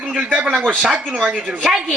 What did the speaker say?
சொல்லிட்டு இப்ப நாங்க ஒரு சாக்குன்னு வாங்கி வச்சிருக்கோம். சாக்கி.